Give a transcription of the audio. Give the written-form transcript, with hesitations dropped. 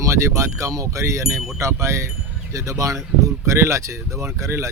એમાં જે બાંધકામો કરી અને મોટા પાયે જે દબાણ દૂર કરેલા છે, દબાણ કરેલા.